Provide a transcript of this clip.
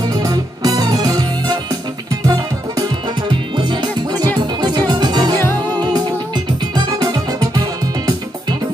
Would you, would you, would you, would you?